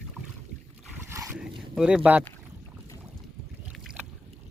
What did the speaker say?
ওরে বাপ।